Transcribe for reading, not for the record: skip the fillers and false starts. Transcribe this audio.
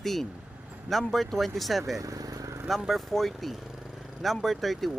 Number 27, number 40, number 31.